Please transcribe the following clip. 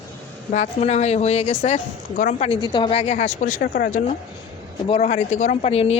ভাত মনে হয় হয়ে গেছে, গরম পানি দিতে হবে আগে হাঁস পরিষ্কার করার জন্য। বড় হাঁড়িতে গরম পানিও নিয়ে।